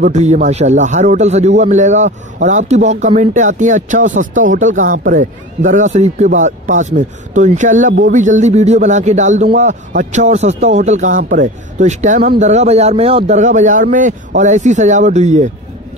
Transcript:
हुई है माशाअल्लाह। हर होटल सजा हुआ मिलेगा। और आपकी बहुत कमेंटें आती हैं अच्छा और सस्ता होटल कहाँ पर है दरगाह शरीफ के पास में, तो इंशाअल्लाह वो भी जल्दी वीडियो बना के डाल दूंगा, अच्छा और सस्ता होटल कहाँ पर है। तो इस टाइम हम दरगाह बाजार में हैं और दरगाह बाजार में और ऐसी सजावट हुई है।